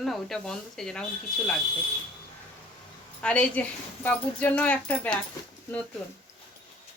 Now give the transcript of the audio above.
না, ওইটা বন্ধ, সেই জন্য এখন কিছু লাগবে। আর এই যে বাবুর জন্য একটা ব্যাগ নতুন।